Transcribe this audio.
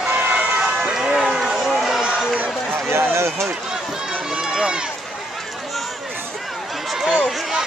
Oh, yeah, I know hope. Here we go. Nice catch.